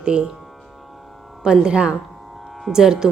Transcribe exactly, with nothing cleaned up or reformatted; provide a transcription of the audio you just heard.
पंधरा. जर.